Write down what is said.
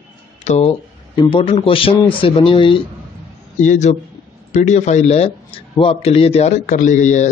तो important question से बनी हुई ये जो PDF file है वो आपके लिए तैयार कर ली गई है।